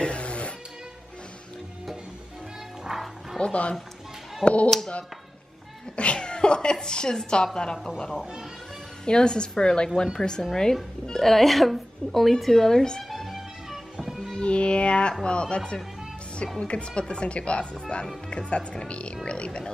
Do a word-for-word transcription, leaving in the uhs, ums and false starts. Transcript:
Hold on. Hold up. Let's just top that up a little. You know this is for like one person, right? And I have only two others. Yeah, well, that's a, we could split this in two glasses then, because that's gonna be really vanilla.